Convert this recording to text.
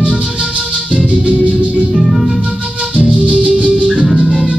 (no speech)